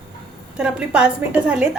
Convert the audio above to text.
तर आपली 5 मिनटं झालेत.